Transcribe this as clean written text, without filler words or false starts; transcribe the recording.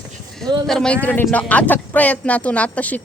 तर मैत्रिणींनो, अथक प्रयत्नातून आताशी.